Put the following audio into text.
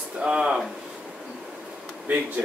Big J.